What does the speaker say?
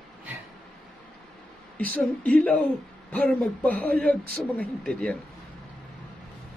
Isang ilaw para magpahayag sa mga Hentil.